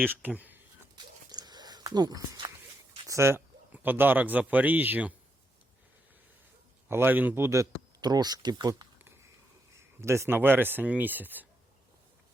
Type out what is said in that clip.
Трішки. Ну, це подарок Запоріжжю. Але він буде трошки десь на вересень місяць.